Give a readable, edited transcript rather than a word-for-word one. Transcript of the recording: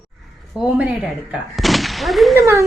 ഓമനയുടെ അടുക്കള. അതെന്ത്?